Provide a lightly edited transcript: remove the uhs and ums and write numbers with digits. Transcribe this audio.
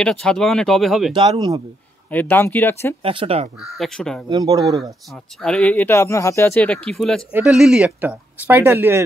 এটা ছাদ বাগানে টবে হবে? দারুণ হবে। এর দাম কি রাখছেন? 100 টাকা করে। 100 টাকা করে। এরকম বড় বড় গাছ। আচ্ছা, আর এটা আপনার হাতে আছে, এটা কি ফুল আছে? এটা লিলি, একটা স্পাইডার।